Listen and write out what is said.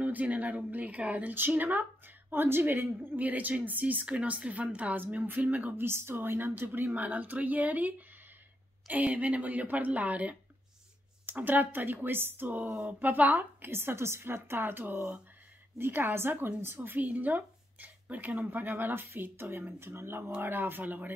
Benvenuti nella rubrica del cinema. Oggi vi recensisco I nostri fantasmi, un film che ho visto in anteprima l'altro ieri e ve ne voglio parlare. Tratta di questo papà che è stato sfrattato di casa con il suo figlio perché non pagava l'affitto, ovviamente non lavora, fa lavori.